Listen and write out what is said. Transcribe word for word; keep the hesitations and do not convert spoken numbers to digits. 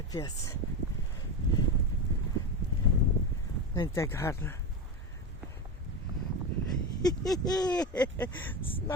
Капець. Не так гарно.